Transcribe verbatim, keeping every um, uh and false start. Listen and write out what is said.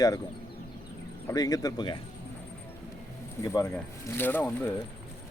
இருக்கும். அப்படியே இங்கே திருப்புங்க. இங்கே பாருங்கள், இந்த இடம் வந்து.